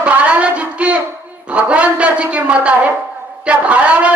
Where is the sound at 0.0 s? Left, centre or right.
Centre.